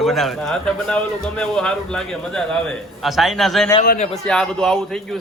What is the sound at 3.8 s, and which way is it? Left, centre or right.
Speech, left.